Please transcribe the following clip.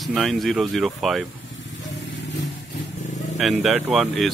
9005, and that one is